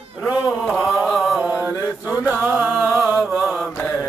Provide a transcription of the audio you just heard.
रो हाल सुनावा मैं।